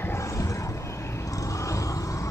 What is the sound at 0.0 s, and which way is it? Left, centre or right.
Vehicle, left.